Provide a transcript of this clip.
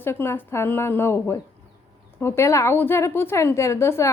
દશકના સ્થાનમાં 9 હોય. હવે પહેલાં આવું જ્યારે પૂછાય ને ત્યારે 10.